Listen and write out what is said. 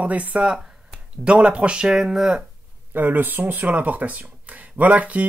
Ça dans la prochaine leçon sur l'importation. Voilà qui